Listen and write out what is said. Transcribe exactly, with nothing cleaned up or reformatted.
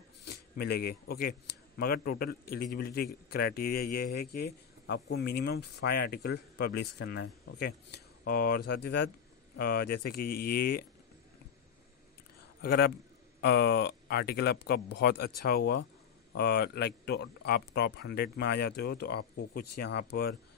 मिलेंगे। ओके, मगर total eligibility criteria ये है कि आपको minimum five article publish करना है। ओके, और साथ ही साथ जैसे कि ये अगर आप आर्टिकल आपका बहुत अच्छा हुआ, लाइक तो आप टॉप हंड्रेड में आ जाते हो, तो आपको कुछ यहाँ पर।